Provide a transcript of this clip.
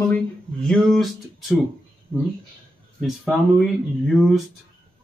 Used to. His family used.